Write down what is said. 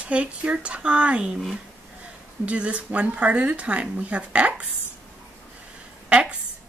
Take your time. Do this one part at a time. We have X, X.